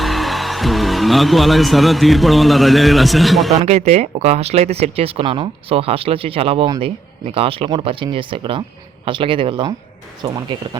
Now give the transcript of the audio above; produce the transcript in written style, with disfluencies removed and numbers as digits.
So నాకు అలాగే సరదా తీరిపోవడం వల్ల రజా రాసా. మొత్తానికైతే ఒక హాస్టల్ అయితే సెట్ చేసుకున్నాను. సో హాస్టల్ వచ్చి చాలా బాగుంది. మీకు హాస్టల్ కూడా పరిచయం చేస్తే ఇక్కడ హాస్టల్కి అయితే వెళ్దాం. సో మనకి ఇక్కడ.